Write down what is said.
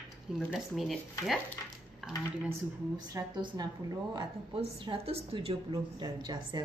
15 minit ya. Dengan suhu 160 ataupun 170 darjah Celsius.